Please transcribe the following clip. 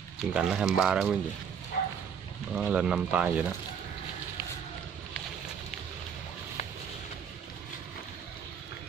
Chân cành nó 23 đó quý anh chị. Nó lên 5 tay vậy đó.